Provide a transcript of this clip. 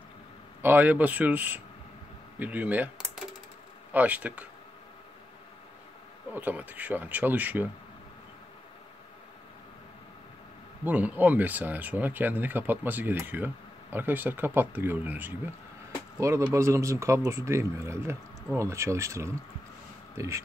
A'ya basıyoruz. Bir düğmeye. Açtık. Otomatik şu an çalışıyor. Bunun 15 saniye sonra kendini kapatması gerekiyor. Arkadaşlar kapattı gördüğünüz gibi. Bu arada buzzer'ımızın kablosu değmiyor herhalde. Onu da çalıştıralım. Değişik.